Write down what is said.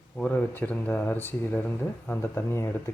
ஊற வச்சுருந்த அரிசியிலேருந்து அந்த தண்ணியை எடுத்து.